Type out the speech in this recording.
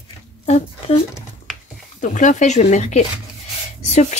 Hop. Donc là, en fait, je vais marquer ce pli.